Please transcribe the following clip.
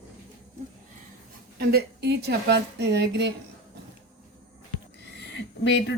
എന്റെ ഈ ചപ്പാത്തി ബീറ്റ്റൂട്ട്.